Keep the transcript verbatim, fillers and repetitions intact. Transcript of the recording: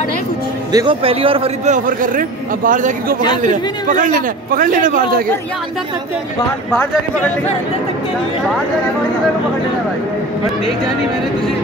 देखो पहली बार फरीद भाई ऑफर कर रहे हैं, अब बाहर जाके इनको पकड़ लेना, पकड़ लेना, पकड़ लेना बाहर जाके, या अंदर तक के बाहर बाहर जाके पकड़ लेना, अंदर तक के लिए बाहर जाके फरीद भाई को पकड़ लेना भाई। पर देख जानी मैंने तुझे।